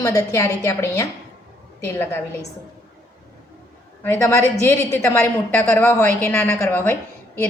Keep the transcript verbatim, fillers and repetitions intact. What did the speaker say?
મદદથી આ રીતે આપણે અહીંયા તેલ લગાવી લઈશું. અને તમારે જે રીતે તમારે મોટા કરવા હોય કે નાના કરવા હોય એ.